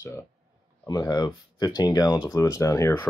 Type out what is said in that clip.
So I'm going to have 15 gallons of fluids down here for